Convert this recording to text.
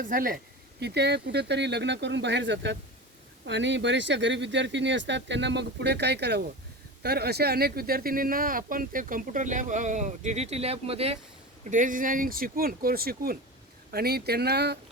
झाल्या की ते कुठेतरी लग्न करून बाहेर जातात आणि बरेचशा गरीब विद्यार्थिनी असतात, त्यांना मग पुढे काय करावं? तर अशा अनेक विद्यार्थिनींना आपण ते computer lab, DDT लॅबमध्ये ड्रेस डिझायनिंग शिकून, कोर्स शिकून आणि त्यांना.